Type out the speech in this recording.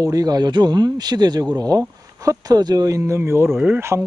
우리가 요즘 시대적으로 흩어져 있는 묘를 한